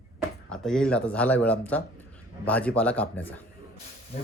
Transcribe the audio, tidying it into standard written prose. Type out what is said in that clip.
आता येईल, आता झाला वेळ आमचा भाजीपाला कापण्याचा.